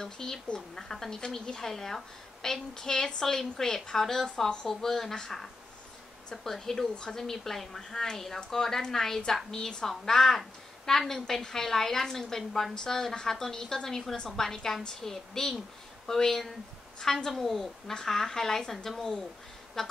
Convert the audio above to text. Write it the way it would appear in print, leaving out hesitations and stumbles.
ที่ญี่ปุ่นนะคะ ตอนนี้ก็มีที่ไทยแล้ว เป็น Kate Slim Grade Powder for Cover นะคะ จะเปิดให้ดูเขาจะมีแปรงมาให้ แล้วก็ด้านในจะมี 2 ด้าน ด้านหนึ่งเป็นไฮไลท์ ด้านหนึ่งเป็น bronzer นะคะ ตัวนี้ก็จะมีคุณสมบัติในการ shading บริเวณข้างจมูกนะคะ ไฮไลท์สันจมูก แล้ว